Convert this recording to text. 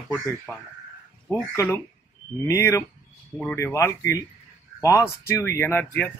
போட்டு வைப்பாங்க. பூக்களும் நீரும் உங்களுடைய வாழ்க்கையில் பாசிட்டிவ் எனர்ஜியை.